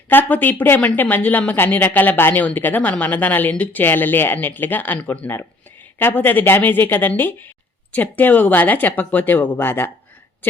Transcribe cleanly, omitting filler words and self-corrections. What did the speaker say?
కాకపోతే ఇప్పుడేమంటే మంజులమ్మకి అన్ని రకాల బాగానే ఉంది కదా, మనం అన్నదానాలు ఎందుకు చేయాలలే అన్నట్లుగా అనుకుంటున్నారు. కాకపోతే అది డ్యామేజే కదండి. చెప్తే ఒక బాధ, చెప్పకపోతే ఒక బాధ.